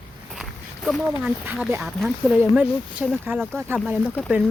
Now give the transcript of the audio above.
ก็เมื่อวานพาไปอาบน้ำคือเรายังไม่รู้ใช่ไหมคะเราก็ทำอะไรไม่ค่อยเป็น